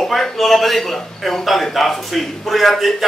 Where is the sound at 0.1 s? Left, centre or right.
Centre.